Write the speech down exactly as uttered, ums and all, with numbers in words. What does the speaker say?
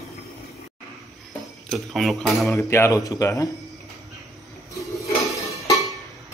तो हम लोग खाना बन के तैयार हो चुका है।